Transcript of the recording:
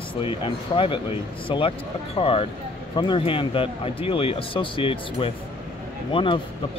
And privately select a card from their hand that ideally associates with one of the